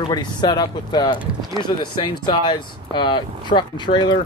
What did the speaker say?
Everybody's set up with usually the same size truck and trailer.